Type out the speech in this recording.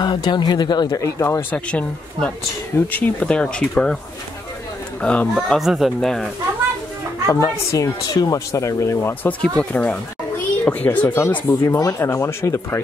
Down here they've got like their $8 section. Not too cheap, but they are cheaper. But other than that, I'm not seeing too much that I really want. So let's keep looking around. Okay guys, so I found this Movie Moment and I want to show you the price.